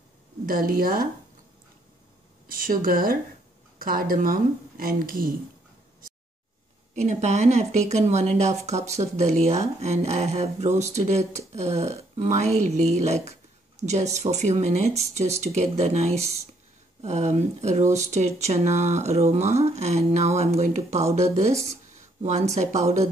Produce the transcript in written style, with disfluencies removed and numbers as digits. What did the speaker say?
Daliya, sugar, cardamom and ghee. In a pan, I've taken 1.5 cups of daliya and I have roasted it mildly, like just for a few minutes, just to get the nice roasted chana aroma. And now I'm going to powder this. Once I powder